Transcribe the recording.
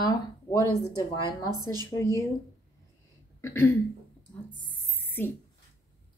What is the divine message for you? Let's see.